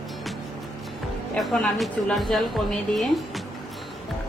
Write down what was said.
এখন আমি চুলার জাল কমিয়ে দিয়ে।